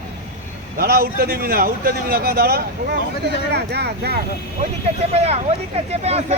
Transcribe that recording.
দাঁড়া, উঠতে দিবি না, উঠতে দিবি না, দাঁড়া। ওই দিকটা চেপে যা, ওই দিকটা চেপে আসতে।